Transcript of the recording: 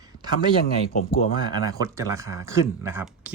ทำได้ยังไงผมกลัวว่าอนาคตจะราคาขึ้นนะครับ